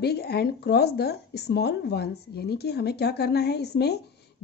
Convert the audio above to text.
Big and cross the small ones, यानी कि हमें क्या करना है इसमें?